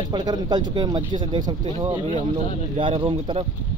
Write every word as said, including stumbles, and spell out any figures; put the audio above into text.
पढ़कर निकल चुके हैं मस्जिद से, देख सकते हो अभी हम लोग जा रहे हैं रूम की तरफ।